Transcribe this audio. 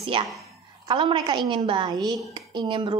Ya, kalau mereka ingin baik, ingin berubah.